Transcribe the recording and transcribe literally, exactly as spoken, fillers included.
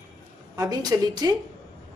அப்படின்னு சொல்லிட்டு.